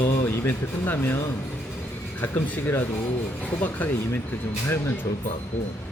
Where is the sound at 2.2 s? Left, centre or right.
Left.